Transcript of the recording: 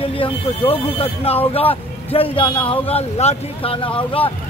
के लिए हमको जो भुगतना होगा, जेल जाना होगा, लाठी खाना होगा।